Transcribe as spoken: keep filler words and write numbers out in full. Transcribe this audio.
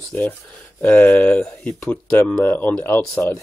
There. Uh, he put them uh, on the outside.